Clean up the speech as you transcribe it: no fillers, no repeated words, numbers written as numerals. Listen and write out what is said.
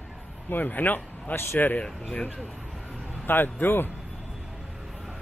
المهم حنا ها الشارع قادوه.